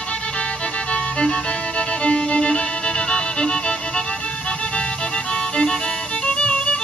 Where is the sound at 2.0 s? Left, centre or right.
Centre.